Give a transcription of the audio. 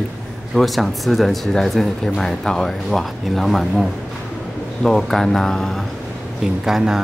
如果想吃的人，其实来这里也可以买得到哎，哇，琳琅满目，肉干啊，饼干啊。